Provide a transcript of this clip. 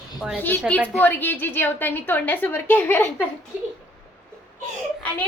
ही तीच पोरगी जी जेवताना तोंडासमोर कॅमेरा धरती आणि.